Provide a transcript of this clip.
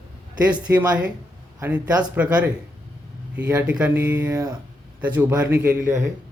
तेच थीम आहे आणि त्याच प्रकारे या ठिकाणी त्याची उभारणी केलेली आहे.